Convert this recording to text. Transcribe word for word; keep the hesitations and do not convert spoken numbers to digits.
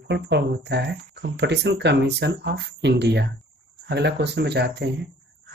Full form होता है competition commission of India. अगला क्वेश्चन में जाते हैं।